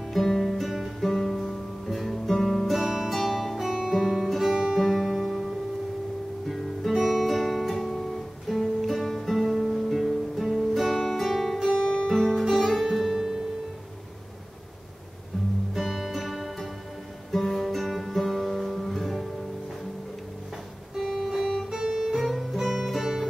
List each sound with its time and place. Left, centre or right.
0.1 s guitar: centre
2.8 s music: centre
3.1 s music: centre
4.0 s guitar: centre
4.3 s music: centre
6.9 s music: centre
9.5 s music: centre
11.8 s music: left
12.1 s music: centre
12.4 s music: centre
15.7 s music: centre
17.3 s guitar: centre
21.2 s music: centre
22.0 s guitar: centre